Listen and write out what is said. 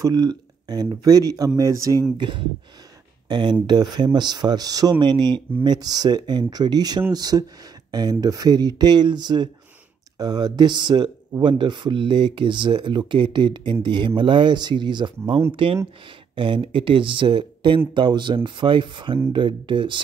And very amazing and famous for so many myths and traditions and fairy tales. This wonderful lake is located in the Himalaya series of mountain, and it is 10,500.